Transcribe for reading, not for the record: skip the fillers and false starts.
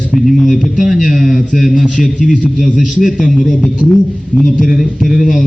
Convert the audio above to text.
Піднімали питання, це наші активісти туди зайшли, там робить КРУ, воно перервало.